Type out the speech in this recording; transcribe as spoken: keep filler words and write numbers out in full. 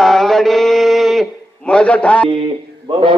अंगणी मजठा.